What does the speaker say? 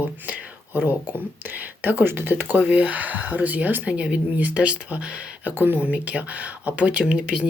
Року. Також додаткові роз'яснення від Міністерства економіки, а потім не пізніше.